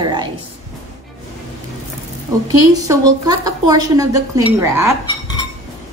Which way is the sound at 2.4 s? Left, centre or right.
Centre.